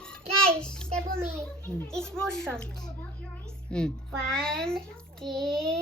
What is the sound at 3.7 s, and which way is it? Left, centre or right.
A child's voice, centre.